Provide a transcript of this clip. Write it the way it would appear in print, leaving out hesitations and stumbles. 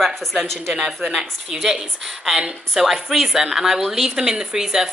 Breakfast, lunch and dinner for the next few days. So I freeze them, and I will leave them in the freezer.